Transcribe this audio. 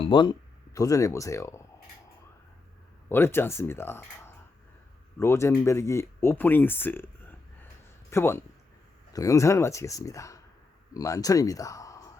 한번 도전해 보세요. 어렵지 않습니다. 로젠베르기 오프닝스 표본 동영상을 마치겠습니다. 만천입니다.